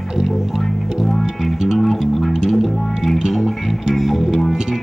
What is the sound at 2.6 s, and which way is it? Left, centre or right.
Music, centre.